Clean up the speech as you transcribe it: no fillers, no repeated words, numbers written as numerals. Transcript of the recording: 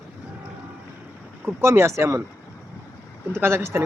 খুব কমই আছে এমন, কিন্তু কাজাকিস্তানে।